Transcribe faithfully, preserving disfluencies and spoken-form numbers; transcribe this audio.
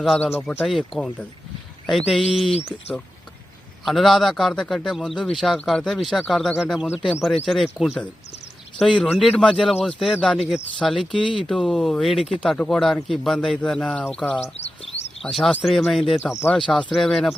అనురాధ లోపల ఎక్కువ ఉంటుంది. అయితే ఈ అనురాధ కార్తె కంటే ముందు విశాఖ కార్తె, విశాఖ కార్తె కంటే ముందు టెంపరేచర్ ఎక్కువ ఉంటుంది. సో ఈ రెండింటి మధ్యలో పోస్తే దానికి చలికి ఇటు వేడికి తట్టుకోవడానికి ఇబ్బంది అవుతుందన్న ఒక అశాస్త్రీయమైందే తప్ప శాస్త్రీయమైన.